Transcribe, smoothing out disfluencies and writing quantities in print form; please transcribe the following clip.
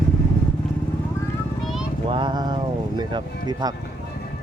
ว้าว นี่ครับที่พัก